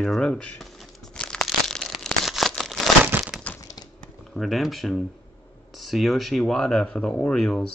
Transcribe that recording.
Roach. Redemption. Tsuyoshi Wada for the Orioles.